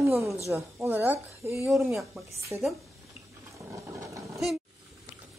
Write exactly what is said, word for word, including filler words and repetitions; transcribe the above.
Kullanıcı olarak yorum yapmak istedim.